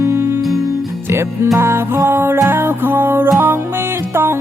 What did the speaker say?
เจ็บมาพอแล้วขอร้องไม่ต้อง